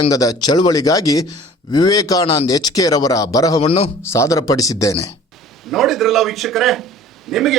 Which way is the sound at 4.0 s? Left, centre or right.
Centre.